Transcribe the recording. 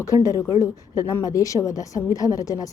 ಮುಖಂಡರುಗಳು ನಮ್ಮ ದೇಶದ ಸಂವಿಧಾನ ರಚನಾ.